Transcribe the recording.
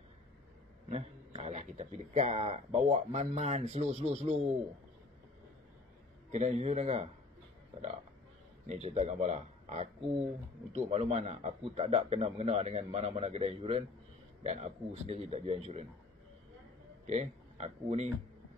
Nah, alah, kita pergi dekat, bawa man-man, slow slow slow. Kena insurans ke? Tak ada. Ni cerita gambar lah. Aku, untuk makluman lah, aku tak ada kena mengena dengan mana-mana kedai insurans dan aku sendiri tak jual insurans. Okay, aku ni.